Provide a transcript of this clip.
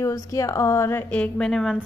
Use किया और एक मैंने वन।